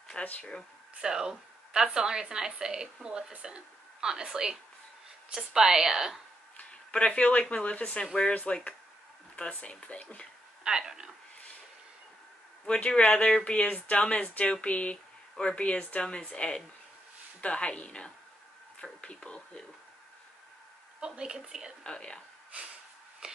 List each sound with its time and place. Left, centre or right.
0.2 s speech: left
1.0 s a woman's voice: centre
6.5 s a woman's voice: left
10.6 s a woman's voice: centre
12.6 s a woman's voice: left
21.0 s a woman's voice: centre
21.8 s a woman's voice: centre